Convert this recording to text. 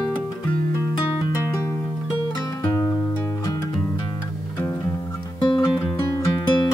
(no speech)